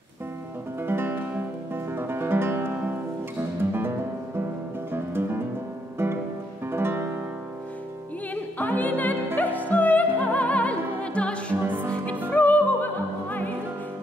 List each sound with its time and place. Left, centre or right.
0.8 s music: right
4.9 s music: right
6.7 s music: right
8.5 s music: left
11.6 s music: right
12.3 s opera: left